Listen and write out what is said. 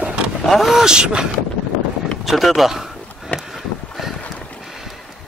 아, 씨발. 좆됐다.